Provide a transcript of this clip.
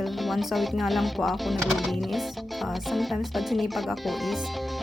Once a week nga lang po ako naglilinis. Sometimes pag sinipag ako is